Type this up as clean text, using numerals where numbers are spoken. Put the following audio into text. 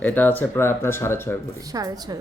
এটা আছে প্রায় আপনার 6.5 ভরি। 6.5।